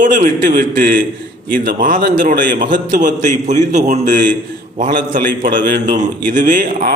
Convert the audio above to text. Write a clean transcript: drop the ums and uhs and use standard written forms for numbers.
விட்டுவிட்டு இந்த மாதங்களுடைய மகத்துவத்தை புரிந்து கொண்டு வாழத் தலைப்பட வேண்டும். இதுவே.